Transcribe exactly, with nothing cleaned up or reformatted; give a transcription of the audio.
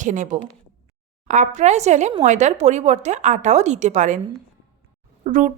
নেব। আপনারা চাইলে ময়দার পরিবর্তে আটাও দিতে পারেন। রুটি।